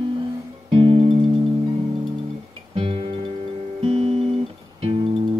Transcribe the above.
(no speech)